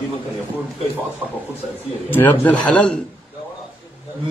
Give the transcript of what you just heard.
كان يقول كيف أضحك وقدس أسير. يا ابن الحلال.